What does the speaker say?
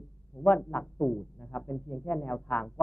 ผมว่าหลักสูตรนะครับเป็นเพียงแค่แนวทาง